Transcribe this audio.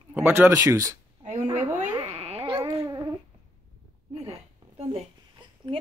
What about your other shoes? ¿Hay un huevo ahí? Mira, ¿dónde?